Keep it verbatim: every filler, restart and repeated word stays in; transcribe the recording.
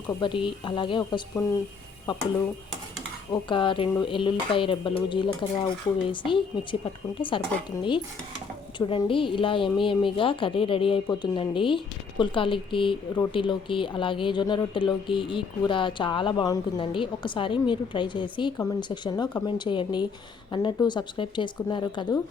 కొబ్బరి, అలాగే ఒక స్పూన్ పప్పులు, ఒక రెండు ఎల్లుల్లిపాయ రెబ్బలు, జీలకర్ర, ఉప్పు వేసి మిక్సీ పట్టుకుంటే సరిపోతుంది. చూడండి, ఇలా ఎమ్మి ఎమ్మిగా కర్రీ రెడీ అయిపోతుందండి. పుల్కాలకి, రోటీలోకి, అలాగే జొన్న రొట్టెలోకి ఈ కూర చాలా బాగుంటుందండి. ఒకసారి మీరు ట్రై చేసి కమెంట్ సెక్షన్లో కమెంట్ చేయండి. అన్నట్టు సబ్స్క్రైబ్ చేసుకున్నారు కదూ.